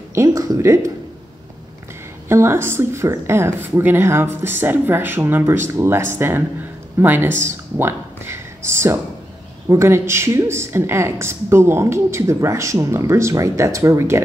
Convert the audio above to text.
included. And lastly, for f, we're going to have the set of rational numbers less than minus 1. So we're going to choose an x belonging to the rational numbers, right? That's where we get